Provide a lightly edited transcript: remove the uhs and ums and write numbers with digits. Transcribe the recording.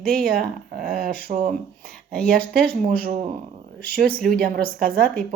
Ідея, що я ж теж можу щось людям розказати.